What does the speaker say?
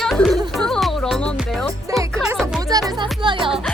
프로 러너인데요. 네, 그래서 모자를 샀어요.